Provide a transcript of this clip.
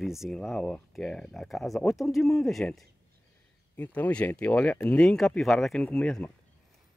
Vizinho lá, ó, que é da casa. Olha o tanto de manga, gente. Então, gente, olha, nem capivara tá querendo comer as mangas.